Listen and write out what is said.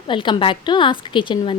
Welcome back to Ask Kitchen One.